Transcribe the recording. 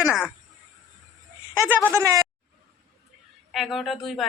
না, এই চা পাতা নে। 11টা 2।